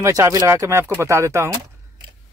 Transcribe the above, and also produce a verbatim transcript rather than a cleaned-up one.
मैं चाबी लगा के मैं आपको बता देता हूँ।